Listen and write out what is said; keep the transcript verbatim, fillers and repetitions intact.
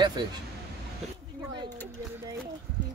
Catfish.